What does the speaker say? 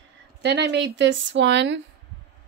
Then I made this one.